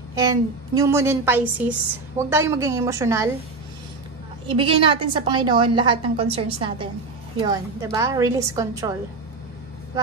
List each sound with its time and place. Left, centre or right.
0.2 s a woman's voice: centre
4.5 s a woman's voice: centre